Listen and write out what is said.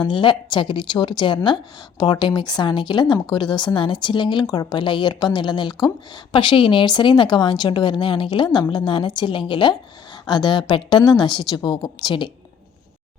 നല്ല ചകിരിച്ചോറ് ചേർന്ന പോട്ടിംഗ് മിക്സ് ആണെങ്കിൽ നമുക്കൊരു ദിവസം നനച്ചില്ലെങ്കിലും കുഴപ്പമില്ല, ഈർപ്പം നിലനിൽക്കും. പക്ഷേ ഈ നേഴ്സറിയിൽ നിന്നൊക്കെ വാങ്ങിച്ചുകൊണ്ട് വരുന്നതാണെങ്കിൽ നമ്മൾ നനച്ചില്ലെങ്കിൽ അത് പെട്ടെന്ന് നശിച്ചു പോകും ചെടി.